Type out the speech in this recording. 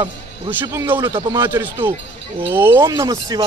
ఋషిపుంగవులు తపమాచరిస్తూ ఓం నమః శివాయ.